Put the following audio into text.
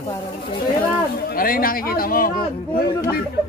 Ano yung nakikita mo?